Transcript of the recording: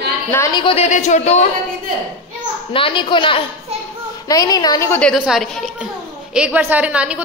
नानी को दे दे छोटू, नानी को ना, नहीं नहीं नानी को दे दो सारे, एक बार सारे नानी को।